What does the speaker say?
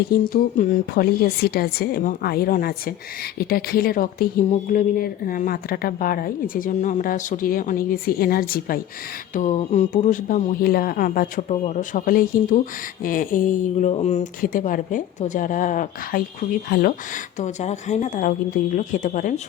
কিন্তু folic acid আছে এবং আয়রন আছে। এটা খেলে রক্তে হিমোগ্লোবিনের মাত্রাটা বাড়ায়, যে জন্য আমরা শরীরে অনেক বেশি এনার্জি পাই। তো পুরুষ বা মহিলা বা ছোটো বড় সকলেই কিন্তু এইগুলো খেতে পারবে। তো যারা খায় খুবই ভালো, তো যারা খায় না তারাও কিন্তু এইগুলো খেতে পারেন।